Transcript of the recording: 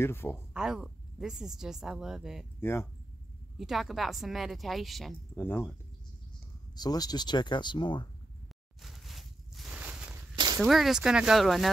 Beautiful. I love it. Yeah. You talk about some meditation. I know it. So let's just check out some more. So we're just going to go to another.